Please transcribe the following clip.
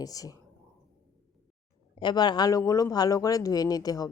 এবার আলুগুলো ভালো করে ধুয়ে নিতে হবে।